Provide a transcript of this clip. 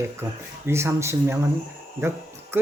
20, 30명은.